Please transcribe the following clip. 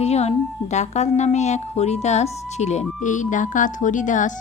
একজন ডাকাত নামে এক হরিদাস ছিলেন। এই ডাকাত হরিদাস।